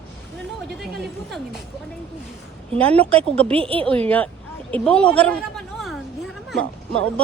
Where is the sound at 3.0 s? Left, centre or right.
Centre.